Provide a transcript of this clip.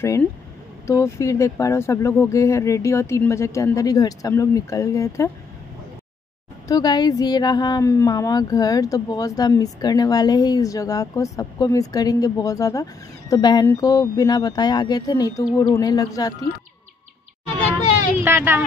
Train. तो फिर देख पा रहे हो सब लोग हो गए हैं रेडी और 3 बजे के अंदर ही घर से हम लोग निकल गए थे। तो गाइज़ ये रहा मामा घर। तो बहुत ज़्यादा मिस करने वाले हैं इस जगह को, सबको मिस करेंगे बहुत ज़्यादा। तो बहन को बिना बताए आ गए थे, नहीं तो वो रोने लग जाती। टाटा।